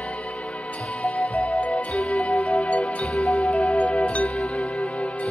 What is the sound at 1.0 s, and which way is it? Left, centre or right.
Music, centre.